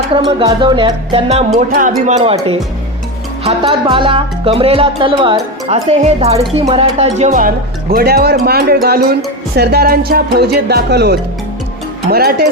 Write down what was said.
पराक्रम गाजवण्यात त्यांना मोठा अभिमान वाटे. हातात भाला, कमरेला तलवार असे हे धाडसी मराठा जवान घोड्यावर मांड घालून सरदारांच्या फौजेत दाखल होत. मराठे.